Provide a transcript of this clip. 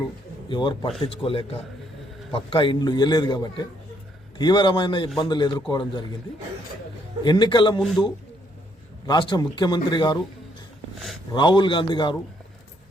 ఎవరు పట్టించుకోలేక పక్కా ఇండ్లు ఇవ్వలేదు కాబట్టి తీవ్రమైన ఇబ్బందులు ఎదుర్కోవడం జరిగింది. ఎన్నికల ముందు రాష్ట్ర ముఖ్యమంత్రి గారు రాహుల్ గాంధీ గారు